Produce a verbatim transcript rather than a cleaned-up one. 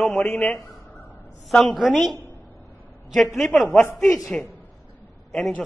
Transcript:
મળીને સંઘની જેટલી પણ વસ્તી છે એની જો.